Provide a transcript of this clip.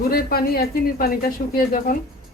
গুড়ের পানি আর চিনির পানিটা শুকিয়ে যখন